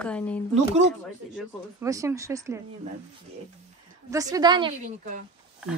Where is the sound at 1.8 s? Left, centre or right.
Centre.